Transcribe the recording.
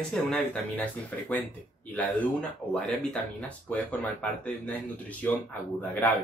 De una vitamina es infrecuente y la de una o varias vitaminas puede formar parte de una desnutrición aguda grave.